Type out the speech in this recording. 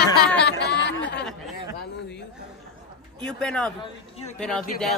Lá no Rio. E o P9? P9 dela.